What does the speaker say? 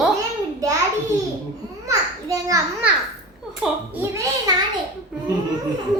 இது எங்க டாடி, அம்மா, இது எங்க அம்மா, இது நானு.